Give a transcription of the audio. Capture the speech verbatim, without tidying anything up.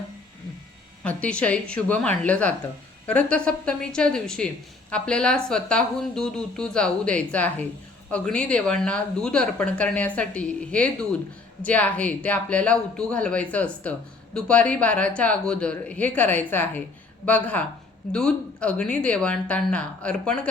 अतिशय शुभ मानलं जातं. रथसप्तमीच्या दिवशी आपल्याला स्वतःहून दूध उतू जाऊ द्यायचं आहे. अग्निदेवांना दूध अर्पण करण्यासाठी हे दूध जे आहे ते आपल्याला उतू घालवायचं असतं. दुपारी बाराच्या अगोदर हे करायचं आहे. बघा, दूध अग्निदेवतांना अर्पण.